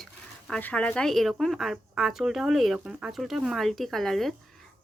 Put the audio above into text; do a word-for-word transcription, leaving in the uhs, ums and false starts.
আর সারা গায়ে এরকম, আর আঁচলটা হলো এরকম, আঁচলটা মাল্টি কালারের।